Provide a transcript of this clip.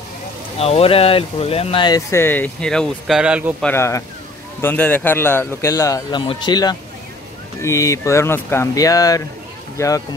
Ahora el problema es ir a buscar algo para donde dejar lo que es la mochila y podernos cambiar. Ya como